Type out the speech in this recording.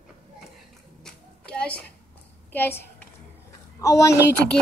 Guys, I want you to give.